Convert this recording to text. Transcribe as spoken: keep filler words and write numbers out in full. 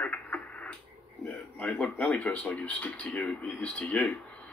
Yeah, mate, look, the only person I give stick to you is to you.